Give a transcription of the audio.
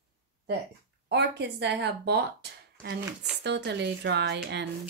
The orchids that I have bought, and it's totally dry and